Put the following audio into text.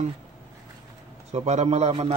So para malaman